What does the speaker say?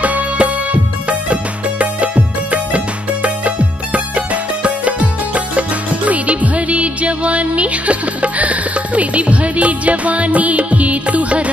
मेरी भरी जवानी, मेरी भरी जवानी की तू हर।